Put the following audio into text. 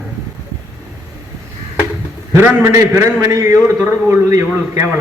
பிறன் மனைவியோடு தொடர்பு கொள்வது எவ்வளவு கேவலம்.